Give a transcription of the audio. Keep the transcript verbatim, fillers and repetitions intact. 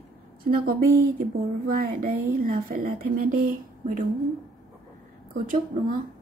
Chúng ta có be thì provide ở đây là phải là thêm ed mới đúng cấu trúc, đúng không?